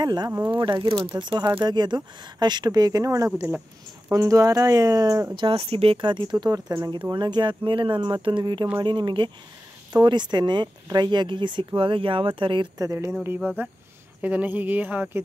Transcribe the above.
ಅಲ್ಲ, ಮೋಡಾಗಿರುವಂಥದ್ದು. ಸೊ ಹಾಗಾಗಿ ಅದು ಅಷ್ಟು ಬೇಗನೆ ಒಣಗುವುದಿಲ್ಲ. ಒಂದು ವಾರ ಜಾಸ್ತಿ ಬೇಕಾದೀತು ತೋರ್ತದೆ ನನಗೆ. ಇದು ಒಣಗಿ ಆದಮೇಲೆ ನಾನು ಮತ್ತೊಂದು ವೀಡಿಯೋ ಮಾಡಿ ನಿಮಗೆ ತೋರಿಸ್ತೇನೆ ಡ್ರೈ ಆಗಿ ಸಿಕ್ಕುವಾಗ ಯಾವ ಥರ ಇರ್ತದೆ ಹೇಳಿ. ನೋಡಿ, ಇವಾಗ ಇದನ್ನು ಹೀಗೆ ಹಾಕಿದರೆ.